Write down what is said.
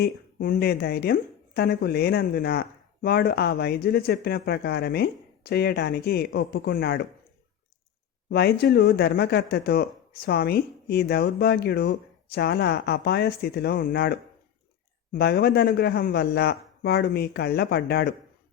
ఉండే ధైర్యం తనకు లేనందున వాడు ఆ వైద్యులు చెప్పిన ప్రకారమే చేయటానికి ఒప్పుకున్నాడు. వైద్యులు ధర్మకర్తతో, స్వామి, ఈ దౌర్భాగ్యుడు చాలా అపాయ స్థితిలో ఉన్నాడు. భగవద్ అనుగ్రహం వల్ల వాడు మీ కళ్ళ పడ్డాడు.